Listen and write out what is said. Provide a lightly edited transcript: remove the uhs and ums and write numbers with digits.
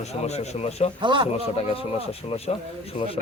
1600, 1600, 1600 টাকা, 1600, 1600, 1600।